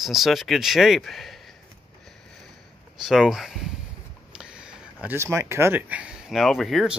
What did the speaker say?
It's in such good shape. So I just might cut it. Now over here's